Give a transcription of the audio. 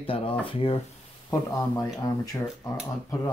That off here, put on my armature, or I'll put it